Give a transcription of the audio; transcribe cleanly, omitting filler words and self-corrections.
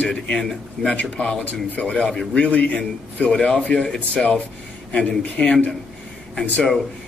In metropolitan Philadelphia, really in Philadelphia itself and in Camden. And so